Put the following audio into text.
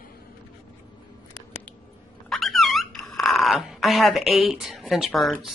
I have 8 finch birds.